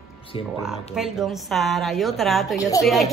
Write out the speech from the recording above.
Siempre. Wow, perdón, Sara, yo trato, yo estoy aquí.